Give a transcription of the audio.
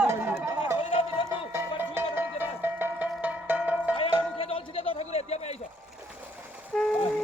ମୁଖେ ଜল ছিটে দাও ঠাকুর, এতিয়া পাইছ।